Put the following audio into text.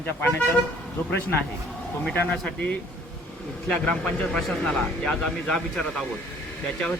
पाण्याचा जो प्रश्न आहे तो मिटवण्यासाठी इथल्या ग्रामपंचायत प्रशासनाला जे आज आम्ही जाब विचारत आहोत, त्याच्यावर.